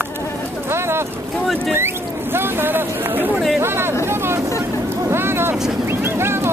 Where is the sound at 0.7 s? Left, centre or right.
Right.